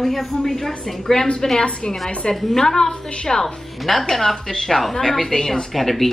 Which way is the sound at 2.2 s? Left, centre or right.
Left.